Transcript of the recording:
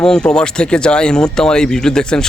এবং প্রবাস থেকে যারা এই মুহূর্তে আমার এই ভিডিও দেখছেন।